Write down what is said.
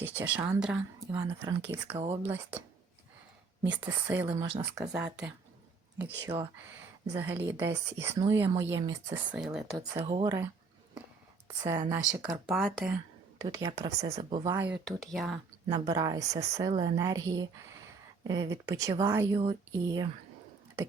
Шандра, Івано-Франківська область, місце сили, можна сказати. Якщо взагалі десь існує моє місце сили, то це гори, це наші Карпати. Тут я про все забуваю, тут я набираюся сили, енергії, відпочиваю і.